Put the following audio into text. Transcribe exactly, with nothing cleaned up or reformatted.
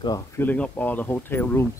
Uh, filling up all the hotel rooms.